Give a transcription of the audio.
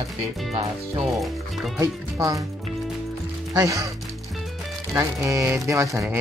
やってみましょう。はい、パン。はい。出ましたね。